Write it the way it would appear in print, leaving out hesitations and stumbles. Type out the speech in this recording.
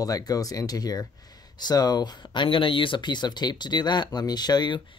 That goes into here. So I'm going to use a piece of tape to do that. Let me show you.